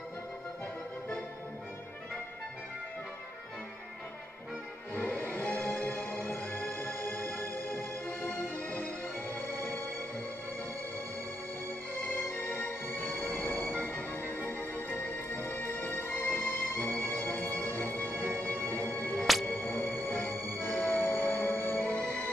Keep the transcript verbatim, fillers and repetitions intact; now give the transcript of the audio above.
(no speech)